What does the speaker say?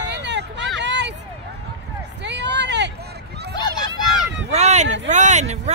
In there, come on, guys. Stay on it. Run, run, run.